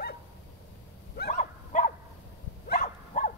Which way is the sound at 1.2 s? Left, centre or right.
Left.